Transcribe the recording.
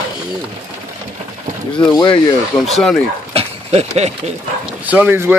This is the way, yeah, from Sonny. Sonny's way.